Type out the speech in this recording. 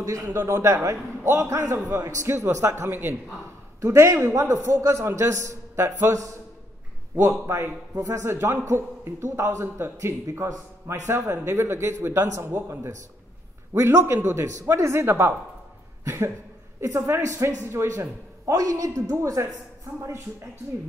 This, don't know that, right? All kinds of excuses will start coming in. Today, we want to focus on just that first work by Professor John Cook in 2013, because myself and David Legates, we've done some work on this. We look into this. What is it about? It's a very strange situation. All you need to do is that somebody should actually